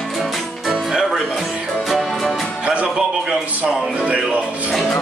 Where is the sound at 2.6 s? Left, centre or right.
Centre.